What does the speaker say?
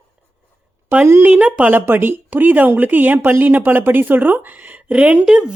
பல்லின பலபடி. புரியுதா உங்களுக்கு ஏன் பல்லின பலபடி சொல்கிறோம்? ரெண்டு.